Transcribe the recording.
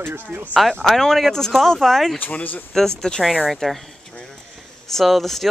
I don't want to get disqualified. Which one is it? The trainer right there. Trainer? So the steel.